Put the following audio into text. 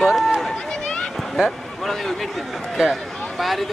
হ্যাঁ।